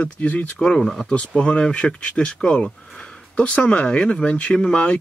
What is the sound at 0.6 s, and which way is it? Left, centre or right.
Speech, centre.